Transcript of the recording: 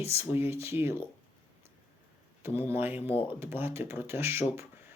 Своє тіло. Тому маємо дбати про те, щоб